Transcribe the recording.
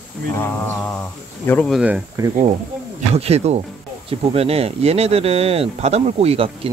아, 여러분들, 그리고 여기에도 지금 보면은 얘네들은 바닷물고기 같긴.